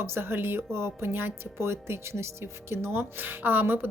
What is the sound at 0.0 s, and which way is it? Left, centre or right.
Speech, right.